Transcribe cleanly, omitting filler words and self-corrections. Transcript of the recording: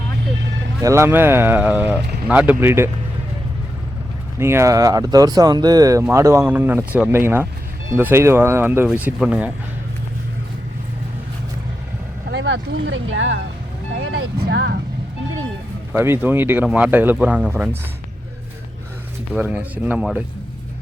எல்லாமே நாட்டு ப்ரீடு. நீங்கள் அடுத்த வருஷம் வந்து மாடு வாங்கணும்னு நினச்சி வந்தீங்கன்னா இந்த சைடு வந்து விசிட் பண்ணுங்கள். தலைவா தூங்குறீங்களா? டயர்டாயிடுச்சா? எந்திரிங்க. பவி தூங்கிட்டு இருக்கிற மாட்டை எழுப்புறாங்க ஃப்ரெண்ட்ஸ். இது பாருங்க, சின்ன மாடு.